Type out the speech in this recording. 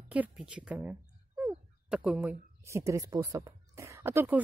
кирпичиками. Ну, такой мой хитрый способ. А только уже